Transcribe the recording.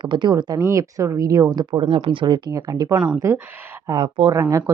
பற்றி ஒரு தனி எபிசோட் வீடியோ வந்து போடுங்க அப்படின்னு சொல்லியிருக்கீங்க. கண்டிப்பாக நான் வந்து போடுறேங்க.